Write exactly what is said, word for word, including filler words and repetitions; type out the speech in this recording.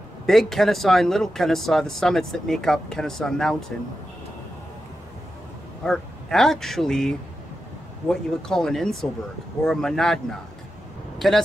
Big Kennesaw and Little Kennesaw, the summits that make up Kennesaw Mountain, are actually what you would call an Inselberg or a monadnock. Kennesaw.